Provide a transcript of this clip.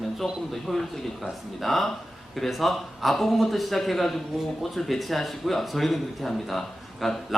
조금 더 효율적일 것 같습니다. 그래서 앞부분부터 시작해가지고 꽃을 배치하시고요. 저희는 그렇게 합니다. 그러니까.